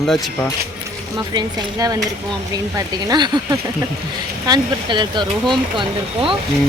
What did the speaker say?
வந்தாச்சுப்பா. நம்ம ஃப்ரெண்ட்ஸ் எங்கே வந்திருக்கோம் அப்படின்னு பார்த்தீங்கன்னா, காஞ்சிபுரத்தில் இருக்க ஒரு ஹோமுக்கு வந்திருக்கோம்.